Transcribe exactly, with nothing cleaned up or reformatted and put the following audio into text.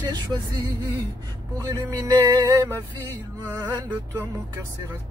J'ai choisi pour illuminer ma vie. Loin de toi, mon cœur sera.